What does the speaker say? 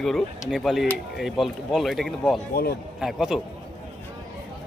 গরু নেপালি, এই বল বল, এটা কিন্তু বল। বলদ। হ্যাঁ, কত?